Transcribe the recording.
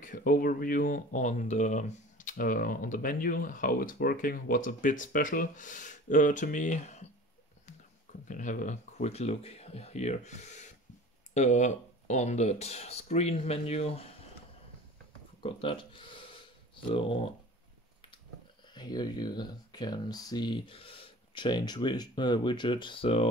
Overview on the menu, how it's working, what's a bit special to me. You can have a quick look here on that screen menu. Forgot that. So here you can see change widget. So.